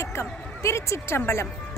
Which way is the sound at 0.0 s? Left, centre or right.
Left.